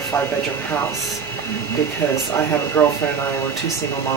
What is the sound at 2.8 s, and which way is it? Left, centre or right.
Speech, centre.